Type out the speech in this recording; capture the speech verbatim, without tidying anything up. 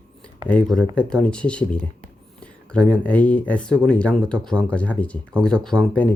에이구를 뺐더니 칠십이래. 그러면 A, 에스구는 일 항부터 구 항까지 합이지. 거기서 구 항 빼니.